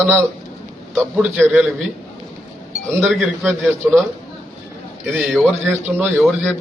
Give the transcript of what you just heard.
చాలా తప్పుడు చర్యలు ఇవి. అందరికీ రిక్వెస్ట్ చేస్తున్నా, ఇది ఎవరు చేస్తున్నా ఎవరు.